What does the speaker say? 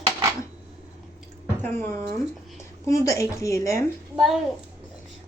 Tamam. Bunu da ekleyelim. Ben.